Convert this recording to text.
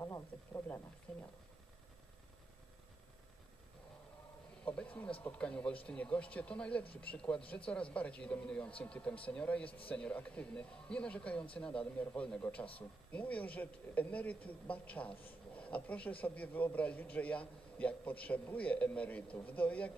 Palących problemach seniorów. Obecni na spotkaniu w Olsztynie goście to najlepszy przykład, że coraz bardziej dominującym typem seniora jest senior aktywny, nie narzekający na nadmiar wolnego czasu. Mówią, że emeryt ma czas, a proszę sobie wyobrazić, że ja jak potrzebuję emerytów, do jak